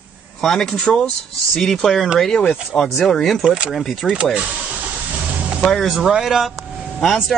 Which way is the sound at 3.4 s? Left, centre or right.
Centre.